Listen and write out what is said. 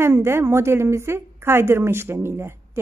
Hem de modelimizi kaydırma işlemiyle.